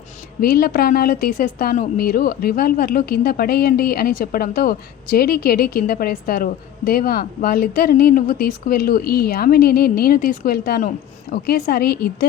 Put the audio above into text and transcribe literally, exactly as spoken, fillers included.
వీళ్ళ ప్రాణాలు తీసేస్తాను, మీరు రివాల్వర్లు కింద పడేయండి అని చెప్పడంతో జేడీకేడీ కింద పడేస్తారు. దేవా, వాళ్ళిద్దరిని నువ్వు తీసుకువెళ్ళు, ఈ యామినిని నేను తీసుకువెళ్తాను. ఒకేసారి ఇద్దరు.